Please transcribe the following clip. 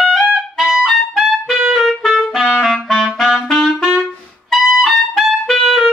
(no speech)